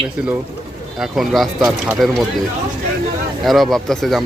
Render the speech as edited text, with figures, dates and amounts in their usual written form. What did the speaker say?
ছিল এখন রাস্তার হাটের মধ্যে। এরাও ভাবতেছে যে।